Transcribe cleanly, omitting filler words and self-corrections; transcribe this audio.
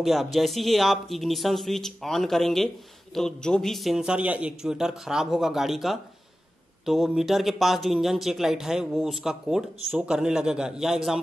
गया। अब जैसे ही आप ignition switch on करेंगे तो जो भी सेंसर या एक्चुएटर खराब होगा गाड़ी का, तो मीटर के पास जो engine check light है वो उसका कोड शो करने लगेगा। या एग्जाम्पल।